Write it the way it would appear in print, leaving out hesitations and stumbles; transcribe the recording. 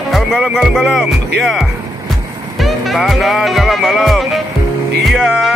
Kalem, kalem, kalem, kalem. Ya. Tahan, tahan, kalem, kalem. Iya.